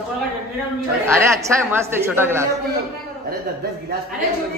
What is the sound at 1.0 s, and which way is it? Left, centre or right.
Speech, centre.